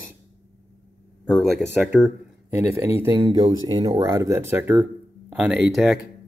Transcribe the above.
or like a sector, and if anything goes in or out of that sector on ATAK,